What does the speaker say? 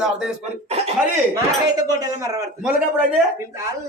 అర్థం చేసుకొని మరి మాకైతే గొడ్డల మర్ర పడుతుంది. మొలకప్పుడు అయితే.